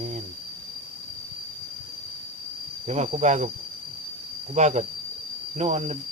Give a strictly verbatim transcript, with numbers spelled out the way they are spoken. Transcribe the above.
น แต่ว่าครูบาก็ ครูบาก็ นอน